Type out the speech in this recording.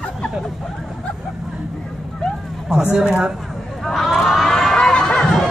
ถอดเสื้อไหมครับ?